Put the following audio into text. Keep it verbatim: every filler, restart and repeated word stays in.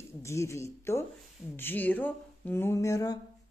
Diritto, giro numero.